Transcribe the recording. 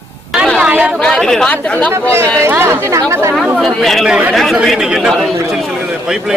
நான் இப்ப பார்த்துட்டு தான் போவேன். என்ன பிரச்சனை சொல்லுங்க? பைப்.